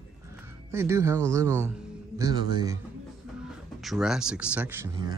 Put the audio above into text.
They do have a little bit of a Jurassic section here.